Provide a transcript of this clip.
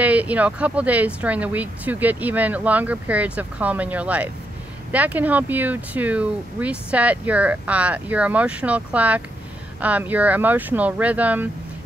A couple days during the week to get even longer periods of calm in your life. That can help you to reset your emotional clock, your emotional rhythm.